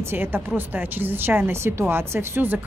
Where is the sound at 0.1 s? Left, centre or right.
Right.